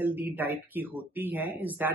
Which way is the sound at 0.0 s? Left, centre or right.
Centre.